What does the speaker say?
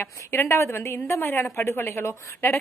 இரண்டாவது வந்து இந்த மாதிரியான படுகொலைகளோ.